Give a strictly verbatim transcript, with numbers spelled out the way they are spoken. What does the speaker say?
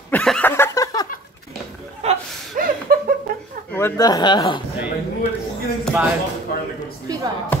What the hell? Five. Speed run.